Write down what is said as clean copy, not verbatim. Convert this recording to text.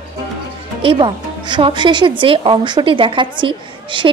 এবং সবশেষে যে অংশটি দেখাচ্ছি।